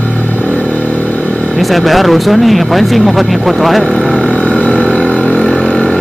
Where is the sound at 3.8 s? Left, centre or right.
Left.